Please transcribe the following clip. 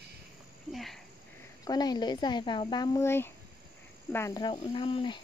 Con này lưỡi dài vào 30, bản rộng 5 này.